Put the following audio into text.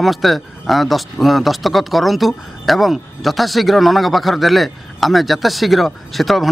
ସମସ୍ତେ ଦସ୍ତଖତ କରନ୍ତୁ ଏବଂ ଯଥାଶୀଘ୍ର ନନାଙ୍କ ପାଖରେ ଦେଲେ ଆମେ ଯେତେ ଶୀଘ୍ର ଶୀତଳ।